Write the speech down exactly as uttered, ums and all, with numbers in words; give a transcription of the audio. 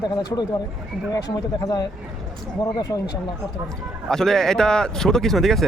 দেখা যায় ছোট হতে পারে, কিন্তু এক সময় তো দেখা যায় বড় ব্যবসা ইনশাল্লাহ করতে পারে। আসলে এটা ছোট কিছু না, ঠিক আছে।